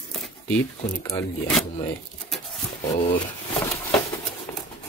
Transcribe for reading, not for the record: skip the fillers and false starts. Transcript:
Tape को निकाल लिया हूँ मैं और।